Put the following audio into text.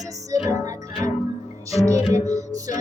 Bana kalmış gibi.